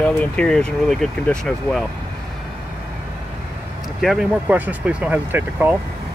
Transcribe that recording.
The interior is in really good condition as well. If you have any more questions, please don't hesitate to call.